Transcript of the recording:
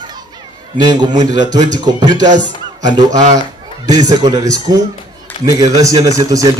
Nĩ ngũmwindĩra 20 computers andũ a day secondary school nĩgetha ciana cietu cia.